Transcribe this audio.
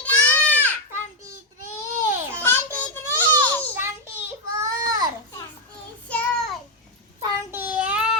73, 73, 74, 76, 78.